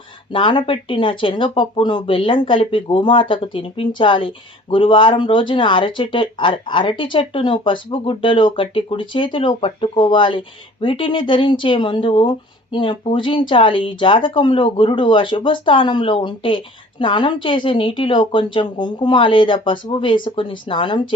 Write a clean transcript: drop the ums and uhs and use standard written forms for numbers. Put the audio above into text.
నానబెట్టిన శనగపప్పును బెల్లం కలిపి గోమాతకు తినిపించాలి. గురువారం రోజున అరటి చెట్టును పసుపు గుడ్డలో కట్టి కుడి చేతిలో పట్టుకోవాలి. వీటిని ధరించే ముందు పూజించాలి. ఈ జాతకంలో గురుడు అశుభ స్థానంలో ఉంటే స్నానం చేసే నీటిలో కొంచెం కుంకుమ లేదా పసుపు వేసుకుని స్నానం.